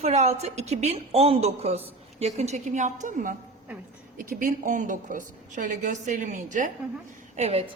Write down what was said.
06 2019. Yakın çekim yaptın mı? Evet. 2019. Şöyle gösterelim iyice. Evet.